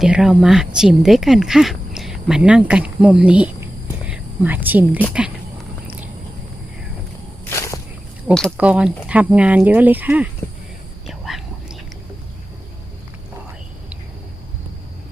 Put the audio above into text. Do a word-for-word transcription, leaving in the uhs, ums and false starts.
เดี๋ยวเรามาชิมด้วยกันค่ะ มานั่งกันมุมนี้ มาชิมด้วยกัน อุปกรณ์ทำงานเยอะเลยค่ะ เดี๋ยววางมุมนี้โอ้ย